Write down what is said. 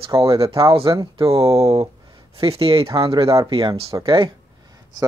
Call it 1,000 to 5,800 RPMs, okay? So.